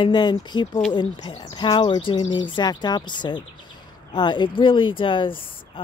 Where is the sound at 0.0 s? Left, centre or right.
Centre.